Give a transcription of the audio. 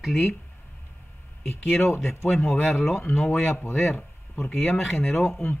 Clic y quiero después moverlo, no voy a poder, porque ya me generó un